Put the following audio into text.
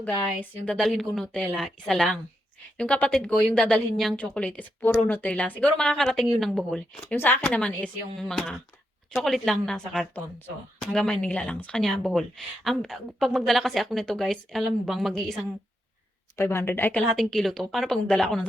Guys, yung dadalhin kong Nutella, isa lang. Yung kapatid ko, yung dadalhin niyang chocolate is puro Nutella. Siguro makakarating yun ng Bohol. Yung sa akin naman is yung mga chocolate lang nasa karton. So, hanggang Manila lang. Sa kanya, Bohol. Pag magdala kasi ako nito, guys, alam mo bang mag-iisang 500, ay kalahating kilo to. Paano pag magdala ako ng